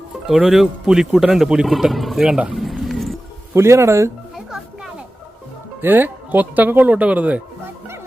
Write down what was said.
ഇവിടെ ഒരു പുലിക്കുട്ടനുണ്ട്, പുലിക്കുട്ടൻ. ഇത് കണ്ട പുലിയാണത്. ഏ കൊത്തൊക്കെ കൊള്ളൂട്ടെ വെറുതെ.